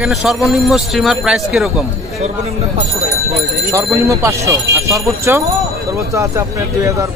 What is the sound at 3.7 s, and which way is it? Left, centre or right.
Speech, centre.